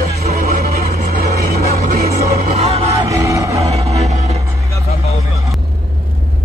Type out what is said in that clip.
Tá bom, né?